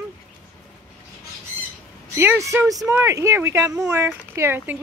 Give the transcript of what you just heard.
You're so smart. Here, we got more. Here, I think.